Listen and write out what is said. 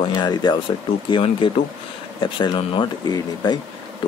અહીંયા આ રીતે આવશે, 2 K1 K2 epsilon naught A D by two.